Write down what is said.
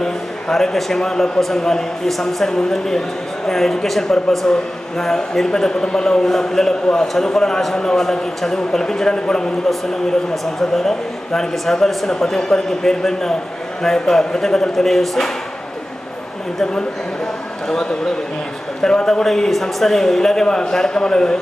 ఆరోగ్య క్షేమాల కోసం కానీ ఈ సంస్థని ముందుండి ఎడ్యుకేషన్ పర్పస్, నిరుపేద కుటుంబాల్లో ఉన్న పిల్లలకు, ఆ చదువుకోవాలని ఆశ ఉన్న వాళ్ళకి చదువు కల్పించడానికి కూడా ముందుకు వస్తున్నాం ఈరోజు మా సంస్థ ద్వారా. దానికి సహకరిస్తున్న ప్రతి ఒక్కరికి పేరు పేరున నా యొక్క కృతజ్ఞతలు తెలియజేస్తూ, ఇంతకుముందు తర్వాత కూడా ఈ సంస్థని ఇలాగే మా కార్యక్రమాలు.